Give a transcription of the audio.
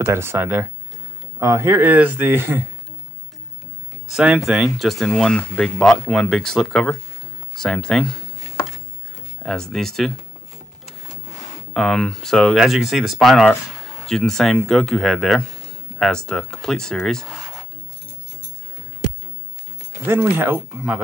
Put that aside there. Here is the same thing, just in one big box, one big slipcover. Same thing as these two. So as you can see, the spine art using the same Goku head there as the complete series. Then we have, oh, my bad.